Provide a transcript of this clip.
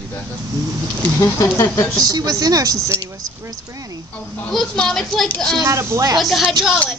She was in Ocean City. Where's Granny? Look, Mom, it's like She had a blast. Like a hydraulic.